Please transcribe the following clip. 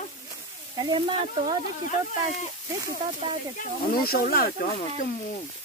Cái liền mà tổ tôi chỉ tao ta, tôi chỉ tao ta thì nó sâu là cho mà cho mua.